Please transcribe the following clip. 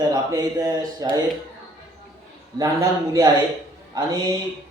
तर आपल्या इथं शाळेत लहान लहान मुले आहेत आणि.